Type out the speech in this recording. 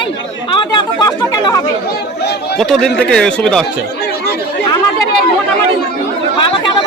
আমাদের এত কষ্ট কেন হবে? কতদিন থেকে সুবিধা হচ্ছে? আমাদের এই মোটামুটি 12-13।